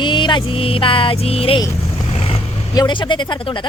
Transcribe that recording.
भाजी बाजी रे, एवढे शब्द येते सारखं तोंडात.